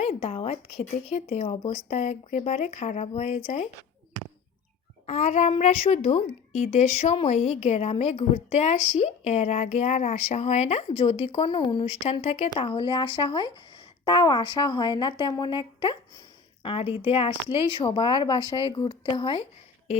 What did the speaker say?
দাওয়াত খেতে খেতে অবস্থা একেবারে খারাপ হয়ে যায়। আর আমরা শুধু ঈদের সময়ই গ্রামে ঘুরতে আসি, এর আগে আর আসা হয় না। যদি কোনো অনুষ্ঠান থাকে তাহলে আসা হয়, তাও আসা হয় না তেমন একটা। আর ঈদে আসলেই সবার বাসায় ঘুরতে হয়।